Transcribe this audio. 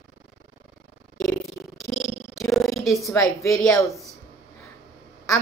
If you keep doing this to my videos, I'm